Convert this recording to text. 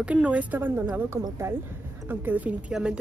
Creo que no está abandonado como tal, aunque definitivamente